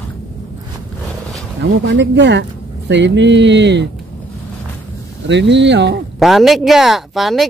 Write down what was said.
Kamu panik gak? Sini. Rini yo. Panik gak? Panik.